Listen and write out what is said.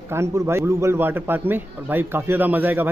कानपुर भाई blue world water park में, और भाई काफ़ी ज़्यादा मजा आएगा। भाई।